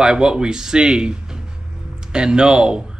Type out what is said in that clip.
By what we see and know.